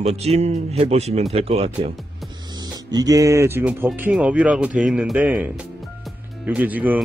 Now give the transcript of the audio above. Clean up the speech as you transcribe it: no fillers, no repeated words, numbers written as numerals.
한번 찜 해보시면 될 것 같아요. 이게 지금 버킹업이라고 돼 있는데 이게 지금